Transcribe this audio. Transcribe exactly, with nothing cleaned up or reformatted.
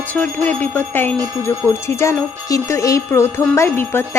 বছর ধরে বিপত্তারিণী পুজো করছি জানো, কিন্তু এই প্রথমবার বিপত্তারিণী।